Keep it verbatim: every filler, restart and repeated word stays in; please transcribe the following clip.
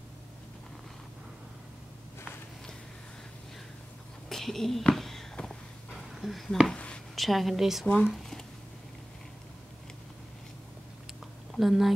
Okay, now check this one. The